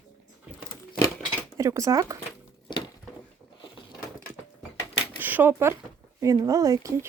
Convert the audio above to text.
Рюкзак. Шопер. Він великий.